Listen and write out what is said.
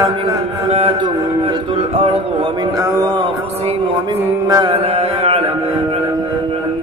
مما تنبت الأرض ومن أنفسهم ومما لا يعلمون.